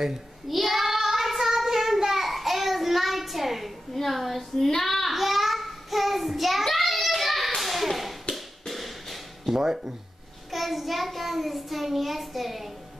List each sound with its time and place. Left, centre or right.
0.5 s child singing: centre
8.6 s a sound: centre
9.6 s speech: centre
10.5 s child singing: centre